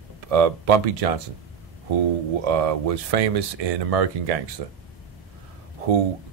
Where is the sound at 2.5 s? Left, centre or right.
Right.